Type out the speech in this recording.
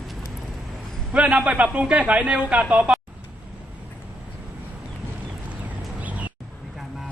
เพื่อนำไปปรับปรุงแก้ไขในโอกาสต่อไป ในการมา